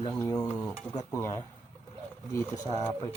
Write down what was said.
Lang yung ugat niya dito sa.